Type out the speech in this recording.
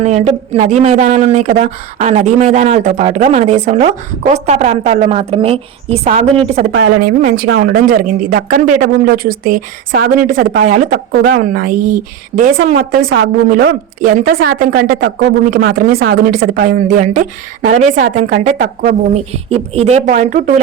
అంటే నదీ మైదానాలు ఉన్నాయి కదా, ఆ నదీ మైదానాలతో పాటుగా మన దేశంలో కోస్తా ప్రాంతాల్లో మాత్రమే ఈ సాగునీటి సదుపాయాలు అనేవి మంచిగా ఉండడం జరిగింది. దక్కన్ పీఠభూమిలో చూస్తే సాగునీటి సదుపాయాలు తక్కువగా ఉన్నాయి. దేశం మొత్తం సాగు భూమిలో ఎంత శాతం కంటే తక్కువ భూమికి మాత్రమే సాగునీటి సదుపాయం ఉంది అంటే 40% కంటే తక్కువ భూమి. ఇదే పాయింట్ 2.